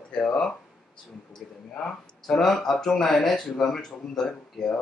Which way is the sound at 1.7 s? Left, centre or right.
Centre.